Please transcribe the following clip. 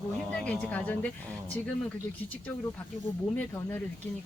힘들게 이제 가졌는데 지금은 그게 규칙적으로 바뀌고 몸의 변화를 느끼니까.